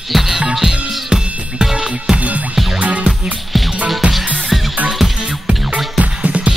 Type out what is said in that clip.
Daredevil James.